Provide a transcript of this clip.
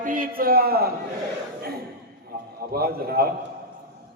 आवाज हा.